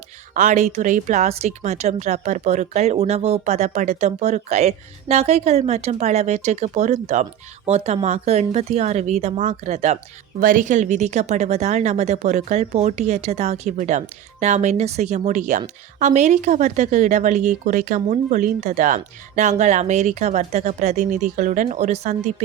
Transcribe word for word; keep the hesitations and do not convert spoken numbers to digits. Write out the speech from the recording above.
ஆடைத்துறை, plastic மற்றும் rubber பொருட்கள், உணவு பதப்படுத்தும் பொருட்கள், நகைகள் மற்றும் பலவற்றுக்கு பொருந்தும். மொத்தமாக எண்பத்தி ஆறு வீதமாகிறது. வரிகள் விதிக்கப்படுவதால் நமது பொருட்கள் போட்டியற்றதாகிவிடும். நாம் என்ன செய்ய முடியும்? அமெரிக்கா வர்த்தக இடைவெளியை குறைக்க முன்மொழிந்தது. நாங்கள் அமெரிக்க வர்த்தக பிரதிநிதிகளுடன் ஒரு சந்திப்பை.